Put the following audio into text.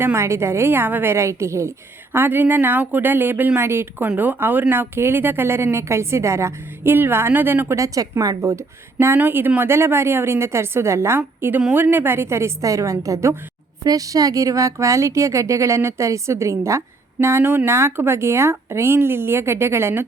ಮಾಡಿದ್ದಾರೆ, ಯಾವ ವೆರೈಟಿ ಹೇಳಿ. ಆದ್ದರಿಂದ ನಾವು ಕೂಡ ಲೇಬಲ್ ಮಾಡಿ ಇಟ್ಕೊಂಡು ಅವ್ರು ನಾವು ಕೇಳಿದ ಕಲರನ್ನೇ ಕಳಿಸಿದಾರಾ ಇಲ್ವಾ ಅನ್ನೋದನ್ನು ಕೂಡ ಚೆಕ್ ಮಾಡ್ಬೋದು. ನಾನು ಇದು ಮೊದಲ ಬಾರಿ ಅವರಿಂದ ತರಿಸೋದಲ್ಲ, ಇದು ಮೂರನೇ ಬಾರಿ ತರಿಸ್ತಾ ಇರುವಂಥದ್ದು. ಫ್ರೆಶ್ ಆಗಿರುವ ಕ್ವಾಲಿಟಿಯ ಗಡ್ಡೆಗಳನ್ನು ತರಿಸೋದ್ರಿಂದ ನಾನು 4 ಬಗೆಯ ರೈನ್ ಲಿಲ್ಲಿಯ ಗಡ್ಡೆಗಳನ್ನು.